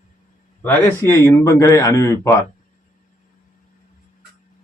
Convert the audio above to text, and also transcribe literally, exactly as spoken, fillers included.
ரகசிய இன்பங்களை அனுபவிப்பார்.